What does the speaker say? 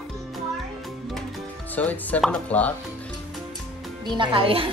So it's 7 o'clock. Di na kaya.